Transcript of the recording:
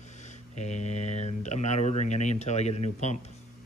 And I'm not ordering any until I get a new pump.